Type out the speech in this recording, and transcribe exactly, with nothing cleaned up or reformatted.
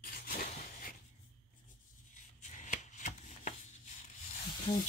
I told